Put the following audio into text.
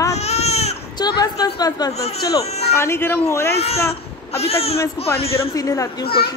चलो बस बस बस बस बस, चलो पानी गर्म हो रहा है इसका। अभी तक भी मैं इसको पानी गर्म से ही नहलाती हूँ, कोशिश।